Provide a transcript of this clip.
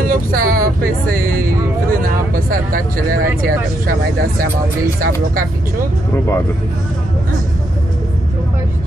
În loc să apese frâna, a apăsat accelerația, că nu și-a mai dat seama unde i s-a blocat piciorul. Probabil.